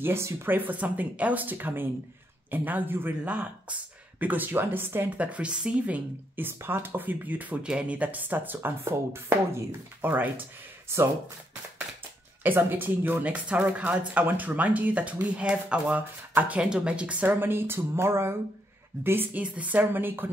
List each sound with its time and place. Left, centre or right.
0.0 s speech: right
5.1 s speech: right
6.4 s speech: right
7.6 s speech: centre
8.0 s speech: right
8.5 s speech: right
10.9 s speech: right
12.4 s speech: right
13.2 s speech: right
16.6 s speech: centre
17.3 s speech: right
19.3 s speech: right